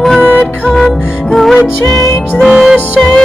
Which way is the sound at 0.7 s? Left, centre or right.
Centre.